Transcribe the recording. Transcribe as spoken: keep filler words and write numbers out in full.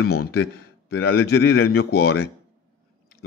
Monte per alleggerire il mio cuore.